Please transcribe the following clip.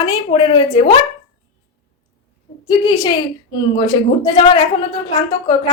পড়ে রয়েছে। ওঠ! তুই কি সেই ঘুরতে যাওয়ার এখনো তোর ক্লান্ত?